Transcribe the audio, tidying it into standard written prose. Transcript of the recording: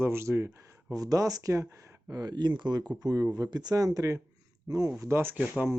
Завжди в Даске, інколи купую в Епіцентрі. Ну, в Даске там.